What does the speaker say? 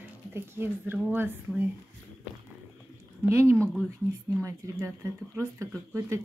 Такие взрослые. Я не могу их не снимать, ребята. Это просто какой-то